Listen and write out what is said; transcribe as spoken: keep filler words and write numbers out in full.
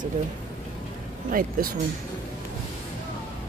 To do. I like this one.